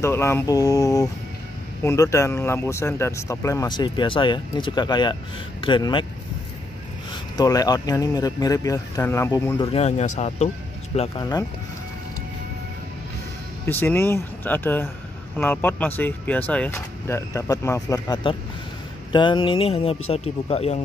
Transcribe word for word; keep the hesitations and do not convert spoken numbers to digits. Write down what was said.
Untuk lampu mundur dan lampu sen dan stop lamp masih biasa ya. Ini juga kayak Gran Max. Untuk layoutnya ini mirip-mirip ya, dan lampu mundurnya hanya satu sebelah kanan. Di sini ada knalpot masih biasa ya, tidak dapat muffler cutter. Dan ini hanya bisa dibuka yang